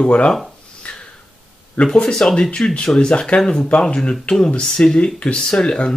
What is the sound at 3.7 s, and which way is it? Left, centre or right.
Speech, left.